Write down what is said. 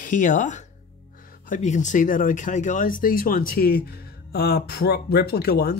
Here, hope you can see that okay, guys. These ones here are replica ones.